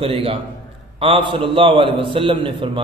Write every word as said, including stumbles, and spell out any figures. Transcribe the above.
करेगा। आप सल्लल्लाहु अलैहि वसल्लम ने फरमाया।